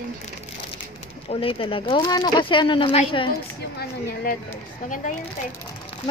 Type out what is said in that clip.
Kulay talaga. Oo nga, no, kasi ano naman siya. Naka-emboss yung ano niya, letters. Maganda yun, te.